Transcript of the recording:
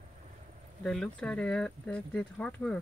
They look like they did hard work.